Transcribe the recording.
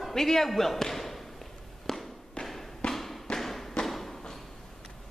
Maybe I will.